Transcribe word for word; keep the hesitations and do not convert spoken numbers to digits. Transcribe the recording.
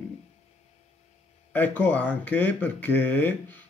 Ecco anche perché.